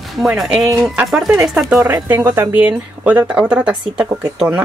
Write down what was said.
Bueno, aparte de esta torre tengo también otra tacita coquetona.